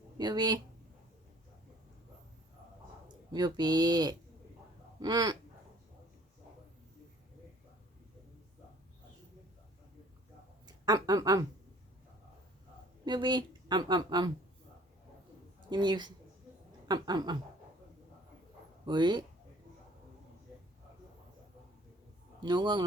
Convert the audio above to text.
มิวบี มิวบี อืม อ้ำอ้ำอ้ำ มิวบีอ้ำอ้ำอ้ำ ยิ้มยิ้ม อ้ำอ้ำอ้ำ เฮ้ย หนูง่วง。